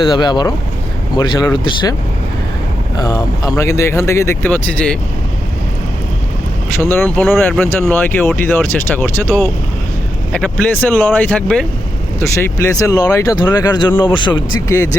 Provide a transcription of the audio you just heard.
যাবে আবারও বরিশালের উদ্দেশ্যে। আমরা কিন্তু এখান থেকেই দেখতে পাচ্ছি যে সুন্দরবন 15 অ্যাডভেঞ্চার 9কে ওটি দেওয়ার চেষ্টা করছে। তো একটা প্লেসের লড়াই থাকবে, তো সেই প্লেসের লড়াইটা ধরে রাখার জন্য অবশ্য কে যে।